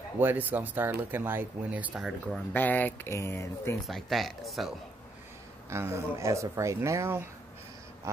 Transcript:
What it's going to start looking like when it started growing back and things like that. So as of right now,